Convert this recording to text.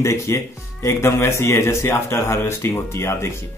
देखिए एकदम वैसी है जैसे आफ्टर हार्वेस्टिंग होती है। आप देखिए।